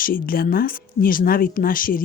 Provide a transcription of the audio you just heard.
Для нас, ніж навіть наші.